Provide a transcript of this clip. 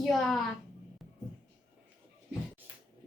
Я.